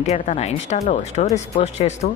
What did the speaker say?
ఎన్టీఆర్ తన ఇన్స్టాలో stories post చేస్తూ.